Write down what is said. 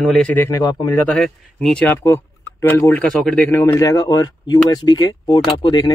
Manual AC देखने को आपको मिल जाता है। नीचे आपको 12 वोल्ट का सॉकेट देखने को मिल जाएगा और USB के पोर्ट आपको देखने।